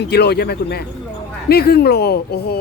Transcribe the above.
กิโลใช่ไหมคุณแม่ นี่ครึ่งโล โอ้โห